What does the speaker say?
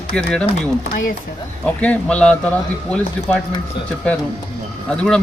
Care చేయడం మీ వంతు. Yes sir. Okay, మళ్ళీ ఆ తర్వాత ఈ పోలీస్ డిపార్ట్మెంట్ చెప్పారు, అది కూడా.